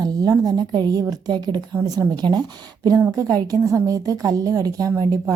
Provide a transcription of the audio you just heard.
നല്ലോണം തന്നെ കഴുകി വൃത്തിയാക്കി എടുക്കാൻ വേണ്ടി ശ്രമിക്കണേ. പിന്നെ നമുക്ക് കഴിക്കുന്ന സമയത്ത് കല്ല് കടിക്കാൻ വേണ്ടി.